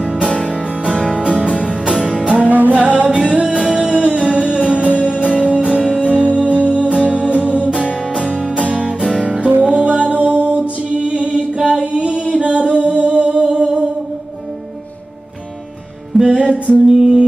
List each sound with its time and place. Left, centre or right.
0.1 s music: centre
2.3 s music: right
3.5 s music: right
6.0 s music: right
8.1 s music: centre
11.6 s singing: right
16.3 s music: centre
16.8 s music: centre